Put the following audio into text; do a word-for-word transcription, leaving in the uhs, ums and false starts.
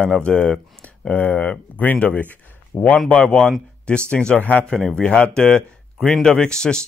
Of the uh, Grindavik. One by one, these things are happening. We had the Grindavik system.